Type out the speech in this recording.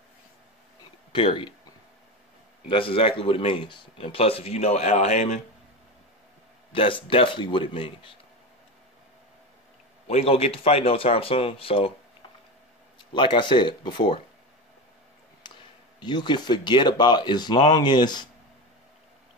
Period. That's exactly what it means. And plus, if you know Al Haymon, that's definitely what it means. We ain't gonna get to fight no time soon. So, like I said before, you can forget about as long as